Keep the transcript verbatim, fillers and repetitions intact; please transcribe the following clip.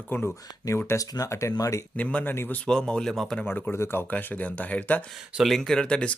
ಮಾಡಿಕೊಂಡು ನೀವು ಟೆಸ್ಟ್ನ ಅಟೆಂಡ್ ಮಾಡಿ ನಿಮ್ಮನ್ನು ನೀವು ಸ್ವ ಮೌಲ್ಯಮಾಪನ ಮಾಡಿಕೊಳ್ಳೋದಕ್ಕೆ ಅವಕಾಶ ಇದೆ ಅಂತ ಹೇಳ್ತಾ, ಸೊ ಲಿಂಕ್ ಇರುತ್ತೆ. ಡಿಸ್ಕ್ರಿಪ್ಷನ್.